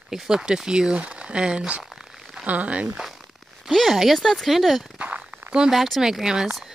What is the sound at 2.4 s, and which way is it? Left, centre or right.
Speech, right.